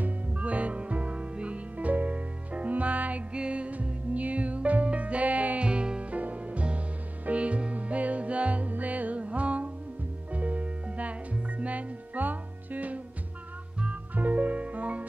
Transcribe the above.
Will be my good news day. He'll build a little home that's meant for two.